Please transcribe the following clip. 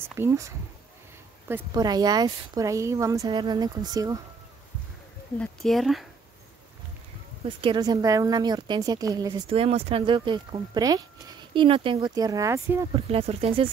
Pinos. Pues por allá es, por ahí vamos a ver dónde consigo la tierra. Pues quiero sembrar una mi hortensia que les estuve mostrando que compré y no tengo tierra ácida porque las hortensias.